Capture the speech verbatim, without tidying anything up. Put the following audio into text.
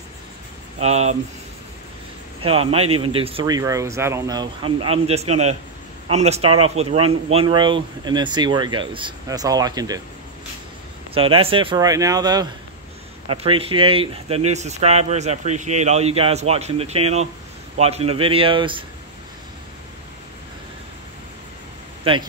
Um, hell, I might even do three rows. I don't know. I'm, I'm just gonna, I'm gonna start off with run one row and then see where it goes. That's all I can do. So that's it for right now, though. I appreciate the new subscribers. I appreciate all you guys watching the channel, watching the videos. Thank you.